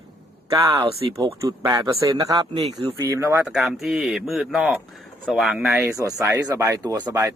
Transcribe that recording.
96.8%นะครับ นี่คือฟิล์มนวัตกรรมที่มืดนอก สว่างในสดใสสบายตัวสบาย